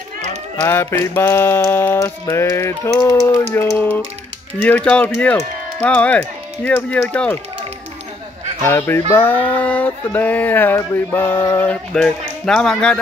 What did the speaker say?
Happy birthday to you. ភ្ញៀវចូលភ្ញៀវមកហេភ្ញៀវភ្ញៀវចូល Happy birthday, happy birthday ណាមកថ្ងៃ។